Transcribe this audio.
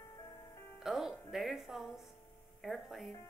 Oh, there it falls. Airplane.